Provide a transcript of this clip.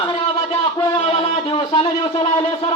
अरे बाबा, त्या अकोळ गावाला दिवसाला दिवसाला आले सर.